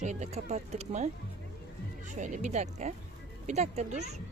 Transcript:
Burayı da kapattık mı? Şöyle bir dakika. Bir dakika dur.